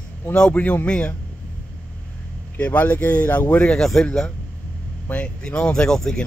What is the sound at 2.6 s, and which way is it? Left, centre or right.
Speech, left.